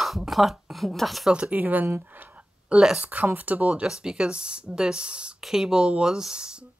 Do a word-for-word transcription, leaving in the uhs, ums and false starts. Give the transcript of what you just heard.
But that felt even less comfortable just because this cable was